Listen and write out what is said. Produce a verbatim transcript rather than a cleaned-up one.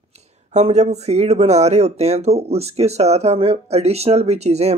हम जब फीड बना रहे होते हैं तो उसके साथ हमें एडिशनल भी चीज़ें।